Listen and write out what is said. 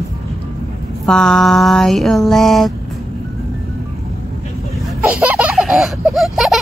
Violet.